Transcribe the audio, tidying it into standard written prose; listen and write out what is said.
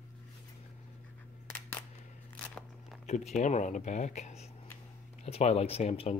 Good camera on the back. That's why I like Samsung.